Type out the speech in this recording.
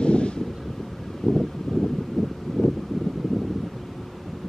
(no speech)